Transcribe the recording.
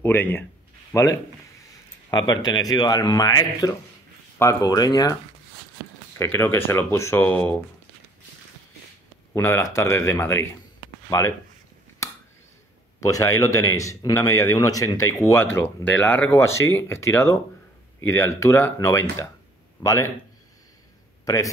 Ureña, ¿vale? Ha pertenecido al maestro Paco Ureña, que creo que se lo puso una de las tardes de Madrid, ¿vale? Pues ahí lo tenéis, una media de 1,84 de largo así, estirado, y de altura 90, ¿vale? Precioso.